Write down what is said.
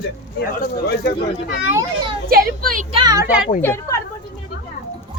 ചെരുപ്പ്.